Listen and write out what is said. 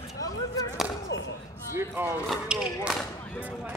0, 0, 1.